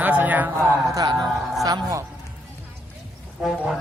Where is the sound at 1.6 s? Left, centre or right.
Right.